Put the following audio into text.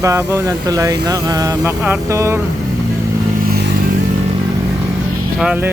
Babaw ng tulay ng MacArthur.